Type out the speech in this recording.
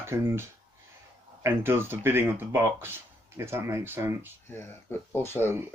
And does the bidding of the box, if that makes sense. Yeah, but also